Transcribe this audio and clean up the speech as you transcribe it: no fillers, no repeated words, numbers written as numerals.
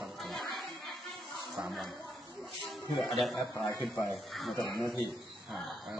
3 วัน เพื่อ adapt apply ขึ้นไปในตำแหน่งหน้าที่